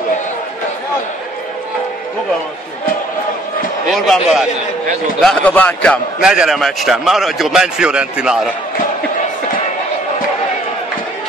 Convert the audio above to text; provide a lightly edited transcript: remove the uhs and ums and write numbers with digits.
Orbán Balázs, drága bátyám, ne gyere meccsre, maradj ott, menj Fiorentinára.